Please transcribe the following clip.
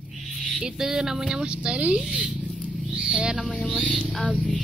Itu namanya Mas Terry. Saya namanya Mas Abi.